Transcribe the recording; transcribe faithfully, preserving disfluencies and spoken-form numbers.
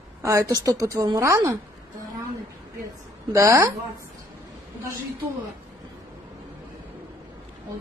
А это что, по-твоему, рано? Да рано, пипец. Да? двадцать. Даже и то.